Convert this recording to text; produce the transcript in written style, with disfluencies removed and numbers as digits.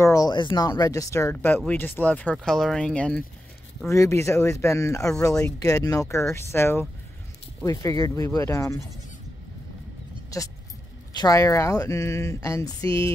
Girl is not registered, but we just love her coloring, and Ruby's always been a really good milker, so we figured we would just try her out and see.